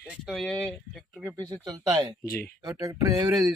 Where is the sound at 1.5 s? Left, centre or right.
Right.